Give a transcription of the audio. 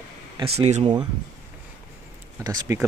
Asli semua. Ada speaker.